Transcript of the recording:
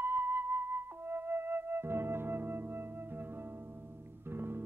(no speech)